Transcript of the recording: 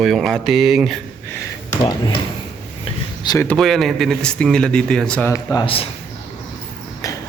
Yung ating one. So ito po yan eh, tinitesting nila dito yan sa taas.